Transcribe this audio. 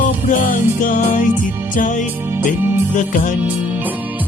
ร่างกายจิตใจเป็นประกัน